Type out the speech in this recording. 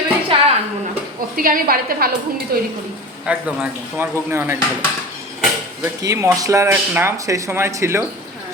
ভেবেছি আর আনবো না, ওর থেকে আমি বাড়িতে ভালো ঘুগনি তৈরি করি। একদম একদম, তোমার ঘুগনি অনেক ভালো। কি মশলার এক নাম সেই সময় ছিল।